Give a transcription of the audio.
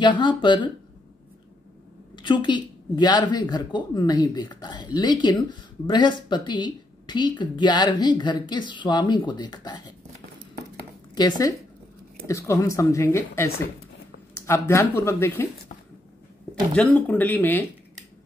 यहां पर चूंकि 11वें घर को नहीं देखता है, लेकिन बृहस्पति ठीक 11वें घर के स्वामी को देखता है। कैसे, इसको हम समझेंगे ऐसे। आप ध्यानपूर्वक देखें तो जन्म कुंडली में।